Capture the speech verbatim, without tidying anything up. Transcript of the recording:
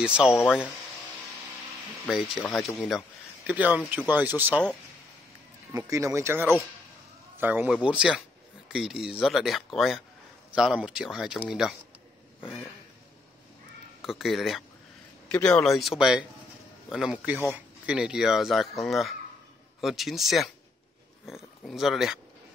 Sau các bác nhé. bảy triệu hai trăm nghìn đồng. Tiếp theo em chuyển qua hình số sáu, một kỳ nằm cánh trắng hát ô, dài khoảng mười bốn xăng ti mét, kỳ thì rất là đẹp các bác nhé. Giá là một triệu hai trăm nghìn đồng. Đấy. Cực kỳ là đẹp. Tiếp theo là hình số bảy, vẫn là một kỳ ho. Kỳ này thì dài khoảng hơn chín xăng ti mét, cũng rất là đẹp.